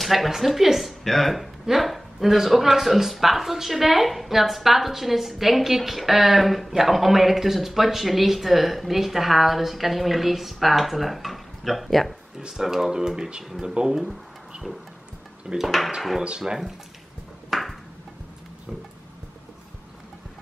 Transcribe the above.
Het ruikt naar snoepjes. Ja, hè? Ja. En er is ook nog zo'n spateltje bij. En dat spateltje is denk ik ja, om eigenlijk dus het potje leeg te halen. Dus ik kan hiermee leeg spatelen. Ja. Ja. Eerst en vooral doen we een beetje in de bowl. Zo. Een beetje van het gewone slijm. Zo.